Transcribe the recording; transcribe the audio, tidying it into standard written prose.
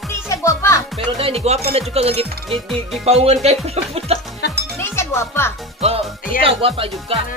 Di siya gwapa. Pero dahil ni gwapa na jud ka nga gipaungan kayo puta. Di siya gwapa. Oh, ikaw gwapa jud ka.